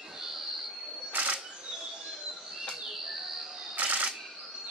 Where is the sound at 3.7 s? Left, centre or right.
Right.